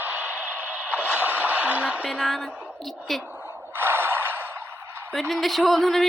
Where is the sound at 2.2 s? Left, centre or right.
Centre.